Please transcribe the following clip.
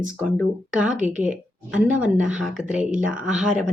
ಕೊಂಡು ಕಾಗೆಗೆ ಅನ್ನವನ್ನು ಹಾಕಿದ್ರೆ ಇಲ್ಲ ಆಹಾರವನ್ನು.